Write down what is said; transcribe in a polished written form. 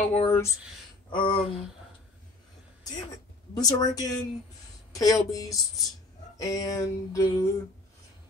Wars, damn it, Mr. Rankin, KO Beast, and